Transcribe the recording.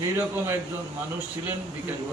সেই রকম একজন মানুষ ছিলেন বিকাশ।